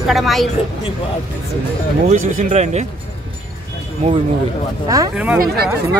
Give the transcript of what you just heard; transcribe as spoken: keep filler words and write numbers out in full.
ఇక్కడ మా ఇల్లు. మూవీ చూసిండ్రా అండి? Movie movie cinema.